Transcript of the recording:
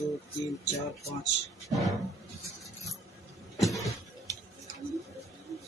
2 3 4 5।